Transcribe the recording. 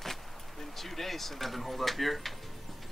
Been 2 days since I've been holed up here.